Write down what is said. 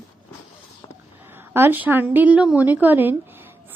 আর শাণ্ডিল্য মনে করেন।